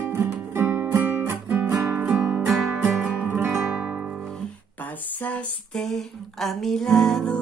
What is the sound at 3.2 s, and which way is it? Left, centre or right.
Music, right.